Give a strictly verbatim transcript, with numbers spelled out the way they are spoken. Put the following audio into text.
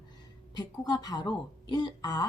백호가 바로 일 아.